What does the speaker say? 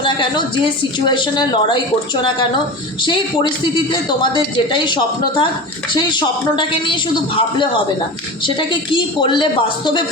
না কেন, যে সিচুয়েশনে লড়াই করছো না কেন, সেই পরিস্থিতিতে তোমাদের যেটাই স্বপ্ন থাক, সেই স্বপ্নটাকে নিয়ে শুধু ভাবলে হবে না, সেটাকে কি করলে বাস্তবে।